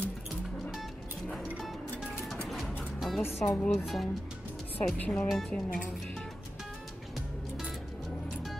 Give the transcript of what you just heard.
Olha só o blusão, 7,99.